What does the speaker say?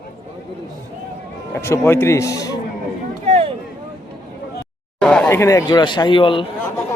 135। এখানে এক জোড়া শাহিওয়াল।